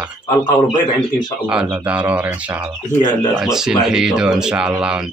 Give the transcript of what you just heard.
غنلقاو البيض عندك ان شاء الله. لا ضروري ان شاء الله. هادشي نحيدو ان شاء الله.